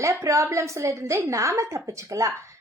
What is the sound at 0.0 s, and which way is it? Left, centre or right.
A woman's voice, right.